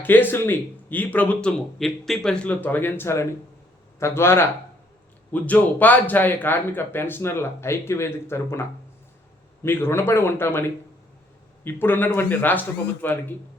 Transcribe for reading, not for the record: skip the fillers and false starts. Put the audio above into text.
కేసుల్ని ఈ ప్రభుత్వము ఎట్టి పరిస్థితుల్లో తొలగించాలని, తద్వారా ఉద్యోగ ఉపాధ్యాయ కార్మిక పెన్షనర్ల ఐక్యవేదిక తరపున మీకు రుణపడి ఉంటామని ఇప్పుడున్నటువంటి రాష్ట్ర ప్రభుత్వానికి.